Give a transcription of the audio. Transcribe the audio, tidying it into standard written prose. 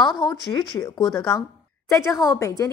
矛头直指郭德纲。在之后，北京。